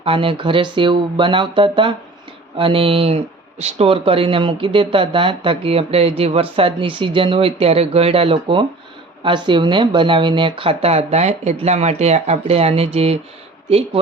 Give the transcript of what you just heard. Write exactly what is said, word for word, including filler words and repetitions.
આને ઘરે સેવ બનાવતા હતા અને સ્ટોર કરીને મૂકી દેતા હતા, તાકી આપણે જે વરસાદની સિઝન હોય ત્યારે ઘરડા લોકો આ સેવને બનાવીને ખાતા હતા. એટલા માટે આપણે આને જે એક.